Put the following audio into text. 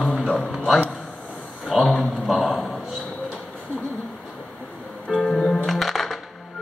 Of life on Mars.